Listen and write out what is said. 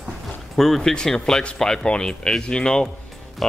We were fixing a flex pipe on it. As you know,